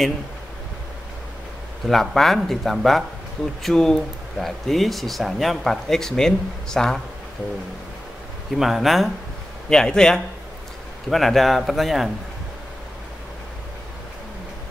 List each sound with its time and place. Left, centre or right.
1.9 s speech: centre
8.5 s a man's voice: centre